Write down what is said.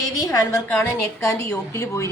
Heavy hand വർക്കാണ് neck and യോക്കിൽ പോയി.